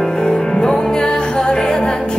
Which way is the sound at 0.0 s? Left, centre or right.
Centre.